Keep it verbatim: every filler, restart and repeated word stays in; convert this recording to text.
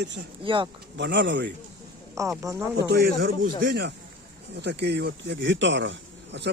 Як? Банановий. А, банановий. Ото є гарбуз диня, отакий от, як гітара. А це